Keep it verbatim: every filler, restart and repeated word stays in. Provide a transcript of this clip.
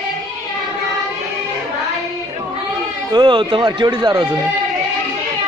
ओ, तमार केवढी जारो छ?